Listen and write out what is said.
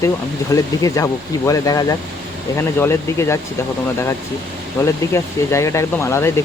আমি জলের দিকে যাব, কি বলে দেখা যাক। এখানে জলের দিকে যাচ্ছি, দেখো তোমরা দেখাচ্ছি জলের দিকে আসছি। এই জায়গাটা একদম আলাদাই।